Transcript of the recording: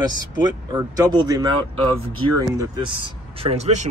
Split or double the amount of gearing that this transmission